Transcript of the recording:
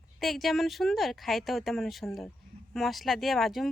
দেখতে যেমন সুন্দর, খাইতেও তেমন সুন্দর। মশলা দিয়ে ভাজুম।